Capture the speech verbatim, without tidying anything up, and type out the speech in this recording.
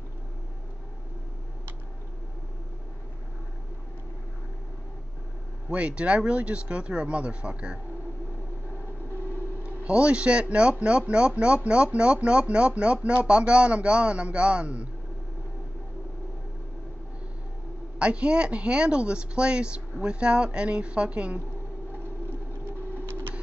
Wait, did I really just go through a motherfucker? Holy shit, nope, nope, nope, nope, nope, nope, nope, nope, nope, nope, I'm gone, I'm gone, I'm gone. I can't handle this place without any fucking...